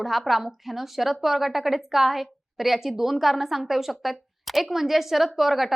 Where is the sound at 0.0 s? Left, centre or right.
Centre.